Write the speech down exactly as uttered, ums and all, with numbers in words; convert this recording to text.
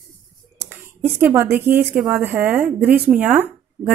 इसके बाद देखिए, इसके बाद है ग्रीष्म या।